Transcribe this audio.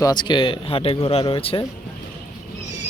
তো আজকে হাটে ঘোড়া রয়েছে।